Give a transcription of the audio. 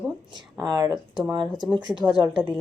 আর তোমার হচ্ছে মিক্সি ধোয়া জলটা দিলাম।